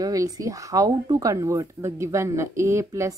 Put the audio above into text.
We will see how to convert the given a plus